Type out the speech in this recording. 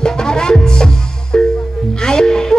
Ayo.